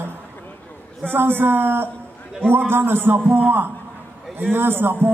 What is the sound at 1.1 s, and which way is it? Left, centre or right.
Speech, right.